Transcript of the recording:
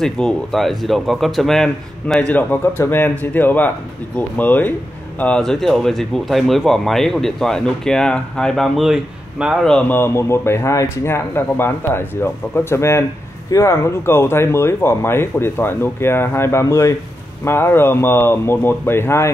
Dịch vụ tại di động cao cấp.vn. Hôm nay di động cao cấp.vn giới thiệu các bạn dịch vụ mới, giới thiệu về dịch vụ thay mới vỏ máy của điện thoại Nokia 230 mã RM1172 chính hãng đang có bán tại di động cao cấp.vn. Khi khách hàng có nhu cầu thay mới vỏ máy của điện thoại Nokia 230 mã RM1172.